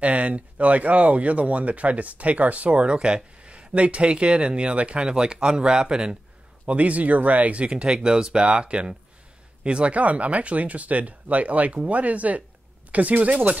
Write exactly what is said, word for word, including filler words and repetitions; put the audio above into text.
And they're like, oh, you're the one that tried to take our sword. Okay. And they take it and, you know, they kind of like unwrap it and, well, these are your rags. You can take those back. And he's like, oh, I'm, I'm actually interested. Like, like what is it? Because he was able to